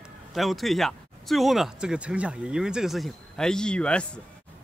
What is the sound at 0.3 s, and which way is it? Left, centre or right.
A woman's voice, centre.